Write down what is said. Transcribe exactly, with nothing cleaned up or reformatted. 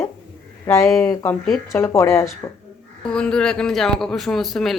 প্রায় কমপ্লিট, চলো পরে আসবো। বন্ধুরা, এখানে জামা কাপড় সমস্ত মেলে।